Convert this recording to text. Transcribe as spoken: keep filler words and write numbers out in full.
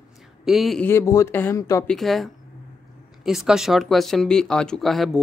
ये ये बहुत अहम टॉपिक है, इसका शॉर्ट क्वेश्चन भी आ चुका है।